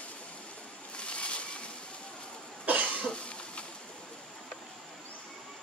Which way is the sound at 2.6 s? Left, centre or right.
Right.